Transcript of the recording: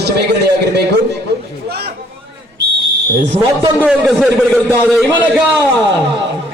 ಬೇಗ ರೆಡಿಯಾಗಿರಬೇಕು. ಮತ್ತೊಂದು ಅಂಕ ಸೇರ್ಪಡೆಗೊಳ್ತಾ ಇದೆ ಈ ಮೂಲಕ.